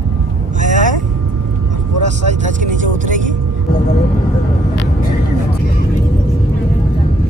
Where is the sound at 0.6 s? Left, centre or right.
Right.